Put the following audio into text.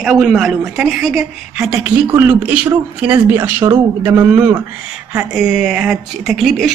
أول معلومة. تاني حاجة، هتاكليه كله بقشره، في ناس بيقشروه ده ممنوع. هتاكليه بقشره.